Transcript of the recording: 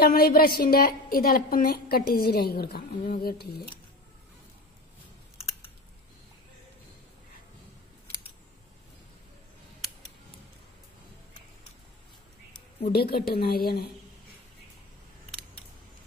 നമ്മൾ ഈ ബ്രഷിന്റെ ഈ തലപ്പൊന്ന് കട്ട് ചെയ്ത് ശരിയാക്കി കൊടുക്കാം. നമുക്ക് കട്ട് ചെയ്യാം. മുടിയൊക്കെ കെട്ടുന്ന കാര്യമാണ്.